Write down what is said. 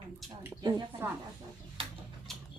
เดี๋ยว